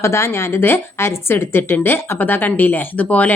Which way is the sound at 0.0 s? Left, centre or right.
Left.